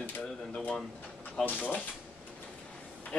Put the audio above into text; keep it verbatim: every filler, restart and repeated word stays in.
Better than the one outdoor.